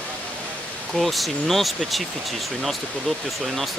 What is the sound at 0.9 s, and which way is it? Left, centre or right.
Speech, centre.